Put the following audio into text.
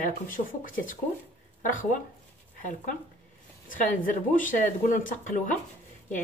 معكم شوفوا كي تكون رخوه بحال هكا، ما تزربوش تقولوا نتقلوها.